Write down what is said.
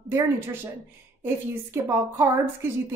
their nutrition. If you skip all carbs because you think